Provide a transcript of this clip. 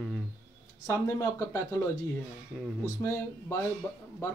सामने में आपका पैथोलॉजी है, उसमें बार।